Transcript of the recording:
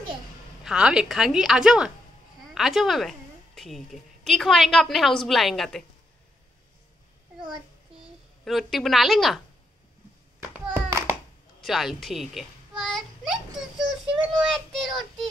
हाँ, वेखांगी। आ जावां? आ जावां मैं? ठीक है। की खवाएंगा अपने हाउस बुलाएंगा ते? रोटी। रोटी बना लेगा? चल ठीक है। नहीं, तुसी मैनू इतनी रोटी।